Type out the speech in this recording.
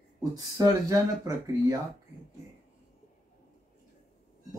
उत्सर्जन प्रक्रिया कहते हैं।